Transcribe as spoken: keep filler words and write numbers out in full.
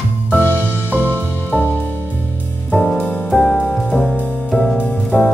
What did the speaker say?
(no speech)